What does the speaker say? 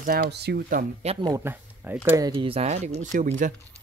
Dao siêu tầm S1 này. Đấy, cây này thì giá thì cũng siêu bình dân.